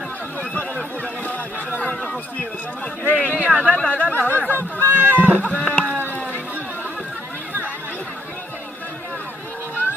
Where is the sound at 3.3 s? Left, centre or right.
Right.